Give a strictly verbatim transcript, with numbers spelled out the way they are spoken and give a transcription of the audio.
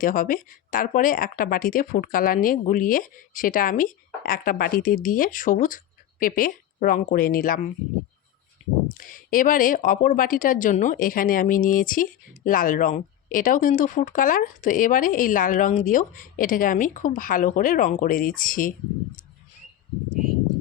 হবে। তারপরে একটা বাটিতে ফুড কালার নিয়ে গুলিয়ে সেটা আমি একটা বাটিতে দিয়ে সবুজ পেঁপে রং করে নিলাম। এবারে অপর বাটিটার জন্য এখানে আমি নিয়েছি লাল রং, এটাও কিন্তু ফুড কালার। তো এবারে এই লাল রং দিয়েও এটাকে আমি খুব ভালো করে রং করে দিচ্ছি।